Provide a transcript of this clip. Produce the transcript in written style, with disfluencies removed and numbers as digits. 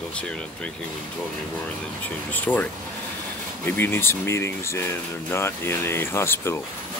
Don't say you're not drinking when you told me you were and then you change your story. Maybe you need some meetings and they're not in a hospital.